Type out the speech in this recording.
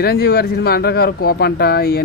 చిరంజీవి గారి cinema under cover కోపంట.